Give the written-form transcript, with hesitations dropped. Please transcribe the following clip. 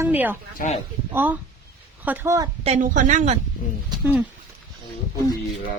เดียว ใช่ อ๋อ ขอโทษ แต่หนูขอนั่งก่อน อืม โอ้ พอดีเวลา